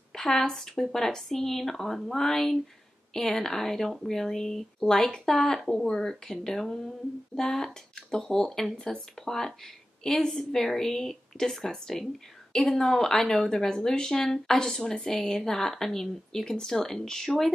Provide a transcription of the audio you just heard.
past with what I've seen online, and I don't really like that or condone that. The whole incest plot is very disgusting. Even though I know the resolution, I just want to say that, I mean, you can still enjoy